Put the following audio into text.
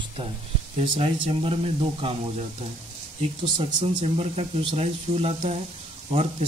है। Pressurise chamber में दो काम हो जाता है, एक तो सक्शन चैम्बर का प्रेशराइज फ्यूल आता है और।